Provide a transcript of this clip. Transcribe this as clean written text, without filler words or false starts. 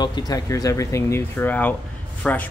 Smoke detectors, everything new throughout, fresh.